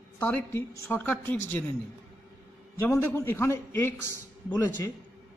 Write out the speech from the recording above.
তার একটি shortcut tricks জেনে নিন। যেমন দেখুন, এখানে এক্স বলেছে।